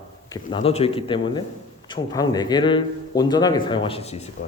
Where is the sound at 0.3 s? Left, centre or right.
Centre.